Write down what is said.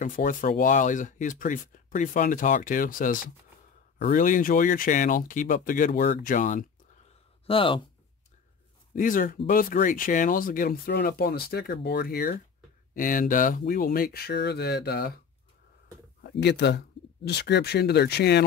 And forth for a while. He's pretty fun to talk to. Says, I really enjoy your channel. Keep up the good work, John. So these are both great channels. I'll get them thrown up on the sticker board here, and we will make sure that get the description to their channel.